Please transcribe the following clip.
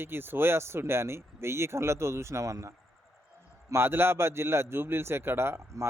సోయొస్తుండే అని 1000 కళ్ళతో చూసినామన్న. మా ఆదిలాబాద్ జిల్లా జూబ్లీహిల్స్ ఎక్కడ, మా.